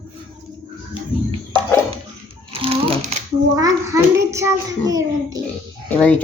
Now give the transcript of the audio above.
হ্যাঁ, 100 চাল থাকে এর মধ্যে। এবার।